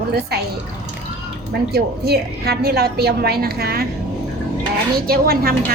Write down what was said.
หรือใส่ บรรจุที่พันที่เราเตรียมไว้นะคะ แต่อันนี้เจ๊อ้วนทำ